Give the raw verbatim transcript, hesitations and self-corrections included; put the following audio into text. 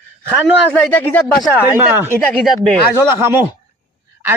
খানো আসলা, এটা কি জাত বাসা? এই মা। এটা কি জাত বে? আজ ওলা খামো।